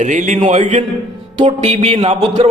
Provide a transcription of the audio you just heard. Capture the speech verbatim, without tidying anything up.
રેલીનું આયોજન તો ટીબી નાબૂદ કરવા.